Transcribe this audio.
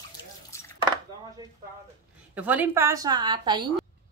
Dá uma ajeitada. Eu vou limpar já a tainha.